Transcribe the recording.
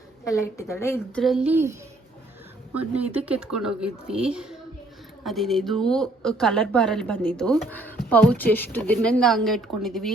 ಎಲ್ಲ ಇಟ್ಟಿದ್ದಾಳೆ. ಇದರಲ್ಲಿ ಮೊನ್ನೆ ಇದಕ್ಕೆ ಎತ್ಕೊಂಡು ಹೋಗಿದ್ವಿ, ಅದಿದೆ. ಇದು ಕಲರ್ ಬಾರಲ್ಲಿ ಬಂದಿದ್ದು ಪೌಚ್. ಎಷ್ಟು ದಿನದಿಂದ ಹಂಗೆ ಇಟ್ಕೊಂಡಿದ್ದೀವಿ.